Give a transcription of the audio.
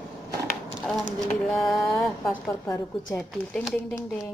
Alhamdulillah paspor baruku jadi. Ding ding ding ding.